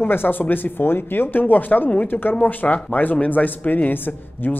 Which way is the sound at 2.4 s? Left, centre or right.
Left.